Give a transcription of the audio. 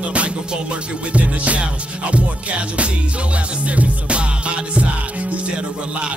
The microphone lurking within the shadows. I want casualties, no adversary survive. I decide who's dead or alive.